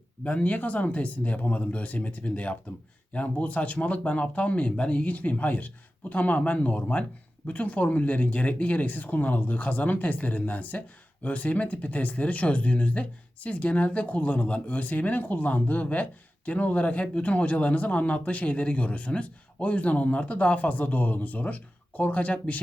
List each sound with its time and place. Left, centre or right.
0.3 s speech: left